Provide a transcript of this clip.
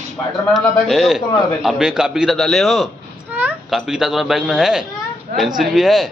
Spiderman वाला bag. ए, अबे copy किताब डाले हो? हाँ। कॉपी किताब तुम्हारे बैग में है? हाँ। पेंसिल भी है?